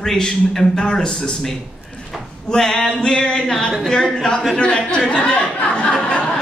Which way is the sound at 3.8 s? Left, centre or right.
Centre.